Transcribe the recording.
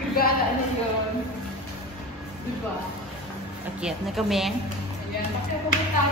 Gala na yun. Diba? Akyat na kami. Ayan, bakit pumunta?